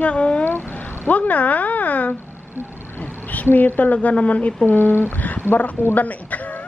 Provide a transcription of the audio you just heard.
Niya, oh. Wag na. Diyos mio talaga naman itong barakuda na ito.